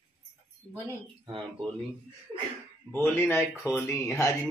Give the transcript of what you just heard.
बोली। हाँ बोली, बोली ना खोली आज।